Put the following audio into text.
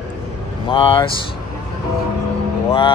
Mosh. Wow.